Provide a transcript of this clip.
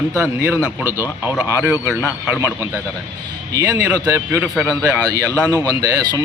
ಅಂಥ ನೀರನ್ನು ಕುಡಿದು ಅವರ ಆರೋಗ್ಯಗಳನ್ನ ಹಾಳು ಮಾಡ್ಕೊತಾ ಇದ್ದಾರೆ. ಏನಿರುತ್ತೆ ಪ್ಯೂರಿಫೈರ್ ಅಂದರೆ ಎಲ್ಲನೂ ಒಂದೇ. ಸುಮ್ಮನೆ.